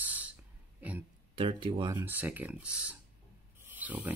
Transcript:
And 31 seconds. So,